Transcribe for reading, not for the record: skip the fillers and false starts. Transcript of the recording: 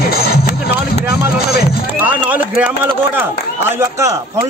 ఇంకా 4 గ్రామాలు ఉన్నవి. ఆ 4 గ్రామాలు కూడా ఆ యొక్క పనులు.